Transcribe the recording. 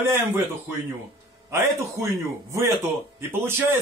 В эту хуйню, а эту хуйню в эту. И получается.